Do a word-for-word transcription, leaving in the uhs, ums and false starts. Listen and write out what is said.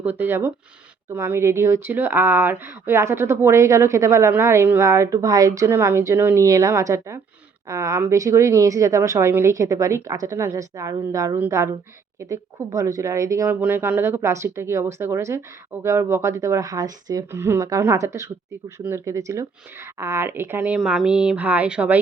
করতে যাব। তো মামি রেডি হচ্ছিলো, আর ওই আচারটা তো পড়েই গেল, খেতে পারলাম না। আর আর একটু ভাইয়ের জন্য মামির জন্যও নিয়ে এলাম আচারটা। আমি বেশি করেই নিয়ে এসেছি যাতে আমরা সবাই মিলেই খেতে পারি। আচারটা না জাস্ট দারুণ দারুণ দারুণ, খেতে খুব ভালো ছিল। আর এদিকে আমার বোনের কাণ্ড দেখো, প্লাস্টিকটা কী অবস্থা করেছে, ওকে আবার বকা দিতে আবার হাসছে, কারণ আচারটা সত্যি খুব সুন্দর খেতে ছিল। আর এখানে মামি ভাই সবাই।